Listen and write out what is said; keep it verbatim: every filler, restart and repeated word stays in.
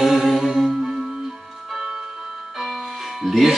Lees.